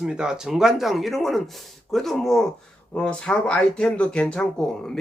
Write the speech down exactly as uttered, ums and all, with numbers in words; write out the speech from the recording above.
정관장 이런 거는 그래도 뭐 어, 사업 아이템도 괜찮고.